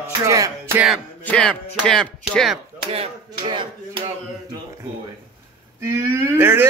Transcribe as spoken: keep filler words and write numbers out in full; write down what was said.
Champ, champ, champ, champ, champ, champ, champ, champ. Boy. There it is.